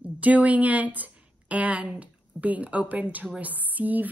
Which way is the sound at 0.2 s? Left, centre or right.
Right.